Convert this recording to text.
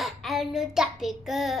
Anu tapi ke.